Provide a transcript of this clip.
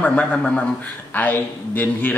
I didn't hear.